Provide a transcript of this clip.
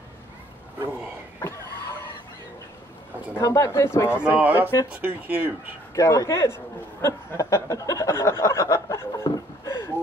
Come back this way. Oh, no, that's too huge. Gary. Bucket.